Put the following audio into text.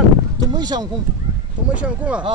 15,000. 15,000.